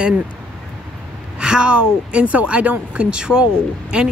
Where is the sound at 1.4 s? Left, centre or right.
Centre.